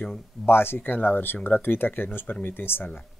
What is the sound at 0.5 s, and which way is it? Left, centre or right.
Speech, left.